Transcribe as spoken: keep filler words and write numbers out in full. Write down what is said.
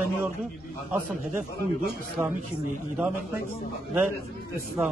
Asıl hedef buydu. İslami kimliği idam etmek ve İslam.